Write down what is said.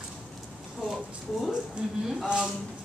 Pool.